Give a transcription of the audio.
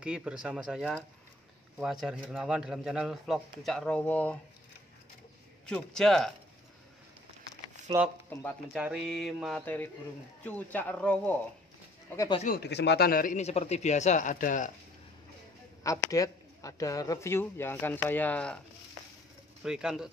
Bersama saya Wajar Hirnawan dalam channel Vlog Cucak Rowo Jogja. Vlog tempat mencari materi burung cucak rowo. Oke bosku, di kesempatan hari ini seperti biasa ada update, ada review yang akan saya berikan untuk